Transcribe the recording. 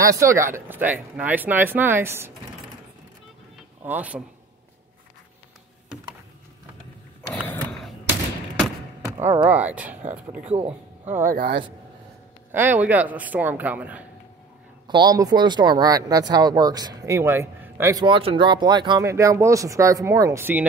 I still got it. Stay. Nice, nice, nice. Awesome. All right. That's pretty cool. All right, guys. Hey, we got a storm coming. Calm before the storm, right? That's how it works. Anyway, thanks for watching. Drop a like, comment down below, subscribe for more, and we'll see you next.